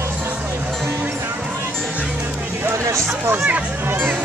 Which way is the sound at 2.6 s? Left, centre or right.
Right.